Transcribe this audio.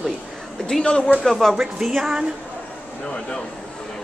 Do you know the work of Rick Vion? No, I don't.